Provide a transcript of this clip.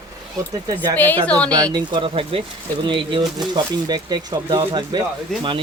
প্রত্যেকটা জায়গায় তাদের ব্র্যান্ডিং করা থাকবে এবং এই যে shopping bag tag সব দেওয়া থাকবে, মানে।